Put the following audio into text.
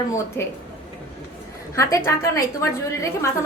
মধ্যে। হাতে টাকা নাই, তোমার জুয়েলারি রেখে মাথা।